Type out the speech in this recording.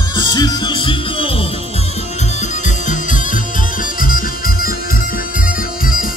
Σύρ' το, σύρ' το.